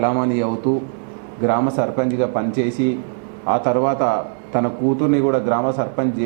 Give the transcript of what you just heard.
చలామణి అవుతూ గ్రామ సర్పంచ్గా పనిచేసి ఆ తర్వాత తన కూతుర్ని కూడా గ్రామ సర్పంచ్.